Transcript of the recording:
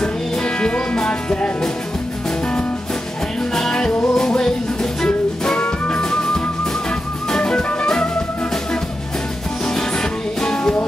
Said you're my daddy, and I always be true. She said you're